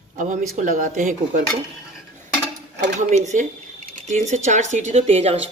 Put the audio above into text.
अब हम इसको लगाते हैं कुकर को। अब हम इनसे 3 से 4 सीटी तो तेज़ आंच।